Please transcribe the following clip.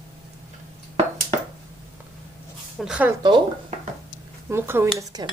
ونخلطوا المكونات كامل.